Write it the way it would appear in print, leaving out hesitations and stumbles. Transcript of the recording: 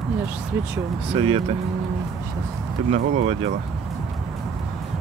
Я ж свечу. Советы. Сейчас. Ты бы на голову одела.